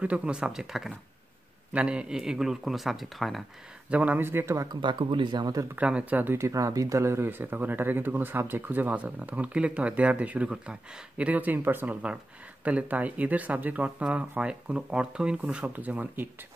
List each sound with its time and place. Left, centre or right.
0.0 s speech: centre
1.7 s speech: centre
3.9 s speech: right
4.2 s speech: right
5.8 s speech: right
6.3 s speech: right
7.2 s speech: right
10.5 s speech: centre
11.2 s speech: right
15.7 s speech: right